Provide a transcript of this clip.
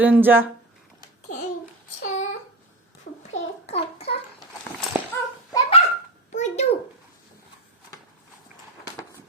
Karınca. Kençe, pupe, kaka. Oh, baba, budu.